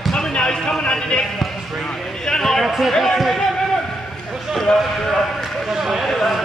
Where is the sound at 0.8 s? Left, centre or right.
Left.